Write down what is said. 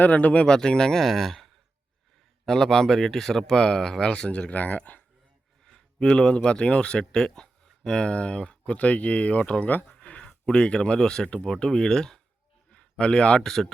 ரெண்டுமே பார்த்திங்கன்னாங்க நல்லா பாம்பேர் கட்டி சிறப்பாக வேலை செஞ்சுருக்குறாங்க. இதில் வந்து பார்த்திங்கன்னா ஒரு செட்டு, குத்தகைக்கு ஓட்டுறவங்க குடி வைக்கிற மாதிரி ஒரு செட்டு போட்டு வீடு, அதுலேயே ஆட்டு செட்டு.